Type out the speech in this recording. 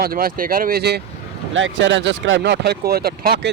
મોજ મસ્તી કરવી છે. લાઈક, શેર અને સબસ્ક્રાઈબ ન ઠોક્યું હોય તો ઠોકી.